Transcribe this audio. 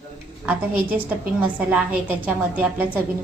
आता हे जे स्टफिंग मसाला आहे त्याच्यामध्ये आपल्या चवीनुसार.